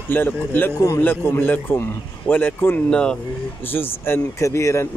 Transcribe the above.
لكم لكم لكم ولكن جزءا كبيرا.